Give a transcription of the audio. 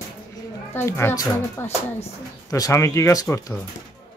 তাই তো আপনাদের পাশে আইছি। তো স্বামী কি কাজ করতো?